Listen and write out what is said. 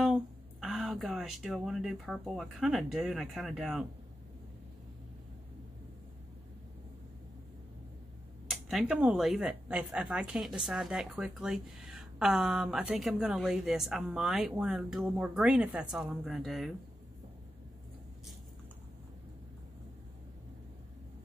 Oh gosh, do I want to do purple? I kind of do and I kind of don't. I think I'm going to leave it. If I can't decide that quickly, I think I'm going to leave this. I might want to do a little more green if that's all I'm going to do.